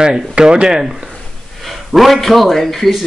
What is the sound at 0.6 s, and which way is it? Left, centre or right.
Speech, centre.